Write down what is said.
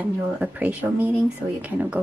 Annual appraisal meeting, so you kind of go.